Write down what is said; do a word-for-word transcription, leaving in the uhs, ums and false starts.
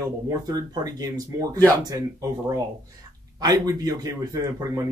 More third-party games, more Yeah. content overall. I would be okay with them putting money.